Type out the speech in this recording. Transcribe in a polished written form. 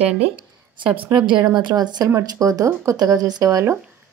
చేయండి. సబ్స్క్రైబ్ చేయడం మాత్రం అస్సలు మర్చిపోవద్దు కొత్తగా చూసేవాళ్ళు.